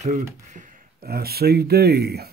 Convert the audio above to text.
to a CD.